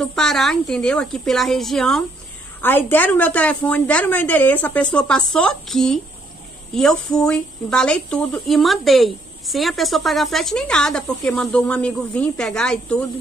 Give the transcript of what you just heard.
Do Pará, entendeu? Aqui pela região. Aí deram o meu telefone, deram o meu endereço, a pessoa passou aqui e eu fui, embalei tudo e mandei. Sem a pessoa pagar frete nem nada, porque mandou um amigo vir pegar e tudo.